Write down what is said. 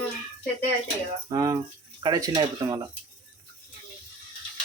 పెద్దగా అవుతాయి కదా. కడాయి చిన్న అయిపోతుంది మళ్ళీ.